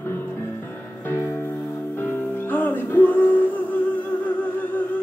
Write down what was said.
Hollywood.